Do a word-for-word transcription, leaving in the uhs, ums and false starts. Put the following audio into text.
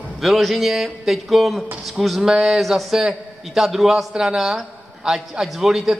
Vyloženě teďkom zkusme zase i ta druhá strana, ať, ať zvolíte.